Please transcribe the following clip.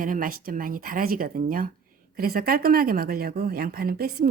맛이 좀 많이 달아지거든요. 그래서 깔끔하게 먹으려고 양파는 뺐습니다.